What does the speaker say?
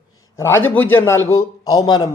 రాజపూజ్యం 4, అవమానం.